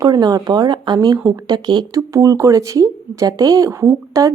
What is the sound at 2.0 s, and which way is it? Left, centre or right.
Speech, right.